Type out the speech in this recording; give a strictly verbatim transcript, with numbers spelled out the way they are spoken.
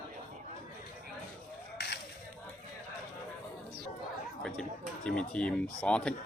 ก็จะจะมีทีมซอเทค